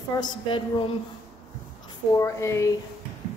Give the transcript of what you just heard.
First bedroom for a